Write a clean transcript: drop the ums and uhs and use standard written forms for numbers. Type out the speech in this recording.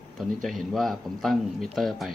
ตอนนี้จะเห็นว่าผมตั้งมิเตอร์ไป